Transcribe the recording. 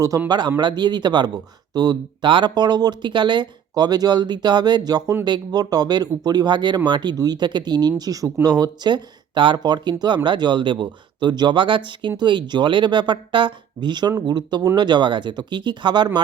প্রথমবার আমরা দিয়ে দিতে পারবো। তো তার পরবর্তীকালে কবে জল দিতে হবে? যখন দেখব টবের উপরিভাগের মাটি 2 থেকে 3 ইঞ্চি শুকনো হচ্ছে, তারপর কিন্তু আমরা জল দেব। তো জবা গাছ কিন্তু এই জলের ব্যাপারটা ভীষণ গুরুত্বপূর্ণ জবা গাছে। তো কী কী খাবার?